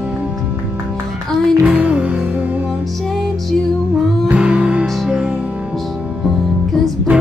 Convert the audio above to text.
I know you won't change, you won't change. 'Cause